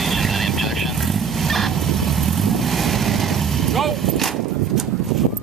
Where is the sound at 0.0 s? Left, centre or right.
Centre.